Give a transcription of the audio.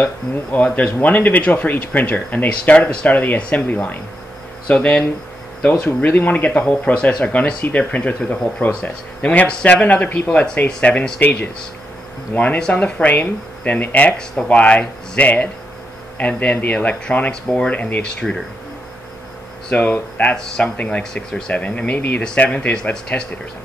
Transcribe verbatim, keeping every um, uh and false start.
Uh, there's one individual for each printer, and they start at the start of the assembly line. So then those who really want to get the whole process are going to see their printer through the whole process. Then we have seven other people at, say, seven stages. One is on the frame, then the X, the Y, Z, and then the electronics board and the extruder. So that's something like six or seven. And maybe the seventh is let's test it or something.